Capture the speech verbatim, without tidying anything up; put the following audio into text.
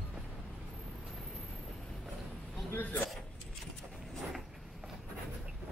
本気ですよ。